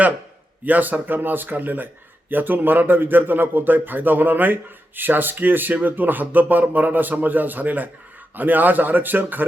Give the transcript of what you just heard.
या सरकारनं आज काढलेला आहे. यातून मराठा विद्यार्थ्यांना कोणताही फायदा होणार नाही. शासकीय सेवेतून हद्दपार मराठा समाज आज झालेला आहे आणि आज आरक्षण खरे.